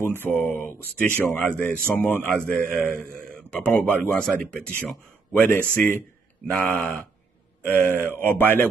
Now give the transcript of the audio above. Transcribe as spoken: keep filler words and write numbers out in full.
For station as the summon as the uh, Papa Mohbad go answer the petition where they say na uh, Oba.